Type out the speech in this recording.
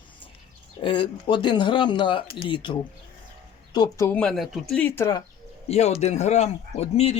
1 грам на літру. Тобто у мене тут літра, я 1 грам одмірюю.